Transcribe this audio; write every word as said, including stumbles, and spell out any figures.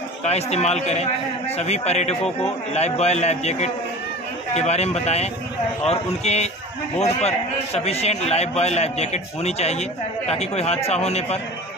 का इस्तेमाल करें। सभी पर्यटकों को life buoy, life jacket के बारे में बताएं और उनके बोर्ड पर sufficient life buoy, life jacket होनी चाहिए ताकि कोई हादसा होने पर।